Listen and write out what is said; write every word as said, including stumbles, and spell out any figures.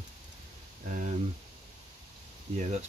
Um, yeah, that's